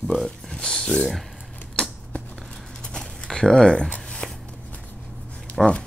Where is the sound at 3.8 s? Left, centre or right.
Left.